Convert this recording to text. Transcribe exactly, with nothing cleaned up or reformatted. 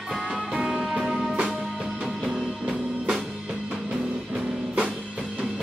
(no speech)